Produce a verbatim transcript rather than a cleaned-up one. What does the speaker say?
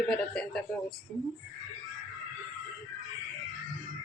ಬರುತ್ತೆ ಅಂತ ತೋರಿಸ್ತೀನಿ.